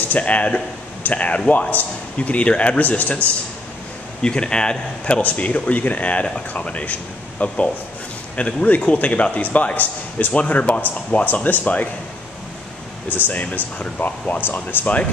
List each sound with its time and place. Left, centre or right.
0.1 s a man's voice: left
4.2 s speech: centre
5.2 s a man's voice: left
13.1 s speech: left
14.4 s speech: left